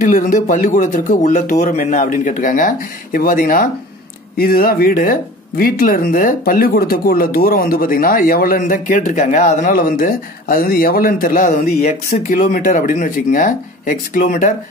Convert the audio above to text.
வீட்டிலிருந்து பள்ளிக்கூடத்திற்கு உள்ள தூரம் என்ன அப்படின்னு கேட்டிருக்காங்க. இப்போ பார்த்தீங்கன்னா இதுதான் வீடு. வீட்டில இருந்து பள்ளிக்கூடத்துக்கு உள்ள தூரம் வந்து பார்த்தீங்கன்னா எவ்வளோன்னு தான் கேட்டிருக்காங்க. அதனால வந்து அது வந்து எவ்வளோன்னு தெரியல, அது வந்து எக்ஸ் கிலோமீட்டர் அப்படின்னு வச்சுக்கோங்க, எக்ஸ் கிலோமீட்டர்.